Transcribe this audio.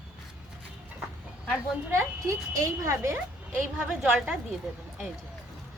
আর বন্ধুরা ঠিক এইভাবে জলটা দিয়ে দেবেন, এই যে।